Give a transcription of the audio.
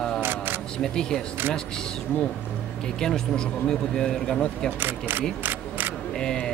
Συμμετείχε στην άσκηση σεισμού και εκκένωση του νοσοκομείου που διοργανώθηκε από το ΕΚΕΠΗ.